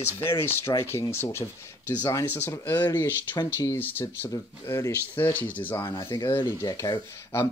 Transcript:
This very striking sort of design. It's a sort of earlyish 20s to sort of earlyish 30s design, I think, early Deco.